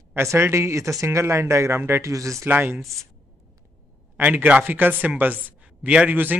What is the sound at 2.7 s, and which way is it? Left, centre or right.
Speech, centre.